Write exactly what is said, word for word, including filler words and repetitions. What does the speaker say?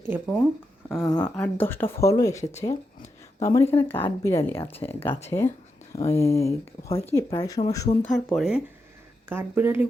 এবং আট দশটা ফলও এসেছে। তো আমার এখানে কাঠবিড়ালি আছে গাছে। হয় কি, প্রায় সময় সন্ধ্যার পরে কাঠবিড়ালি।